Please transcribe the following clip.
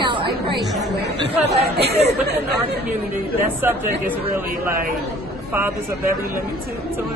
I probably Because within our community, that subject is really like, fathers are very limited to it.